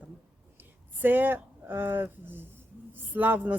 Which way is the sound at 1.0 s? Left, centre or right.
Right.